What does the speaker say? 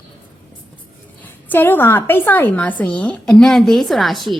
ကျတို့ကပိတ်စတွေမှာဆိုရင်အနံ့သေးဆိုတာရှိ။